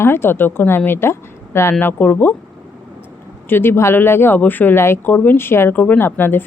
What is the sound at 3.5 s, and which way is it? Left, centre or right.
A woman's voice, left.